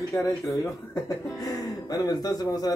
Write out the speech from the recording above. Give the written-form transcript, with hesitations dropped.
Explicar él, creo yo. Bueno, entonces vamos a ver.